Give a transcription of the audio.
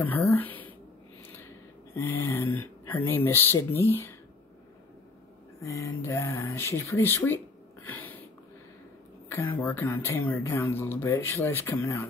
Her, and her name is Sydney, and she's pretty sweet. Kind of working on taming her down a little bit. She likes coming out.